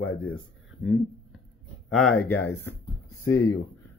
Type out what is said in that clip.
Watch this. Alright, guys. See you.